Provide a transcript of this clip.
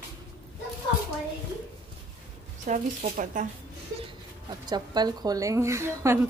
सब इसको पता है। अब चप्पल खोलेंगे।